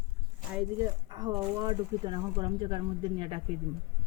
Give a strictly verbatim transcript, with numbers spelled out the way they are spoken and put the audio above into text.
আর এদিকে হাওয়া হাওয়া ঢুকিত না, এখন গরম জায়গার মধ্যে নিয়ে ডাকিয়ে দিব।